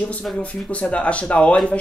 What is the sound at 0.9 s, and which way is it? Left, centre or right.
Speech, left.